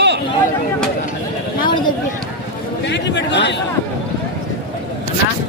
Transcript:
నా కూడా చెప్పి.